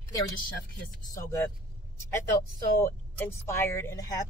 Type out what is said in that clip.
They were just chef kiss so good. I felt so inspired and happy.